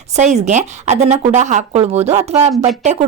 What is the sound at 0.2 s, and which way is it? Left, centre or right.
Speech, right.